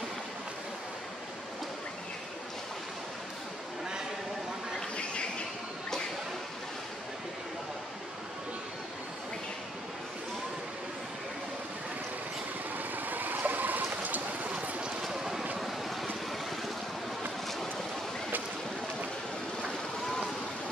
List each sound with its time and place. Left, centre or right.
12.7 s stream: right
15.0 s vehicle: centre